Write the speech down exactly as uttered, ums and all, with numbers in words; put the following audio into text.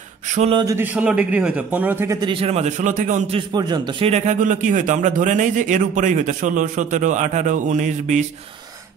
ষোলো যদি ষোলো ডিগ্রি হইতো, পনেরো থেকে তিরিশের মাঝে, ষোলো থেকে উনত্রিশ পর্যন্ত, সেই রেখাগুলো কি হইতো? আমরা ধরে নেই যে এর উপরেই হইতো, ষোলো, সতেরো, আঠারো, উনিশ, বিশ।